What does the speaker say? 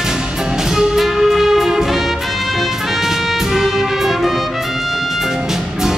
(no speech)